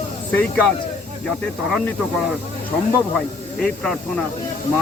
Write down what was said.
সেই কাজ যাতে ত্বরান্বিত করা সম্ভব হয়, এই প্রার্থনা মা।